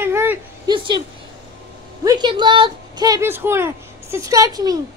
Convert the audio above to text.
Her YouTube, Wicked Love, Campers Corner. Subscribe to me.